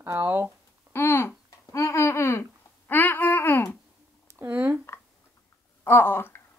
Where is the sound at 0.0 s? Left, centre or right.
Right.